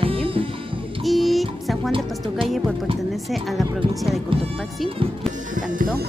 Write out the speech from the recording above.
Y San Juan de Pastocalle pues pertenece a la provincia de Cotopaxi, cantón.